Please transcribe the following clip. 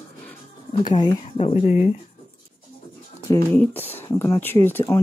Okay, that will do. Delete. I'm gonna choose the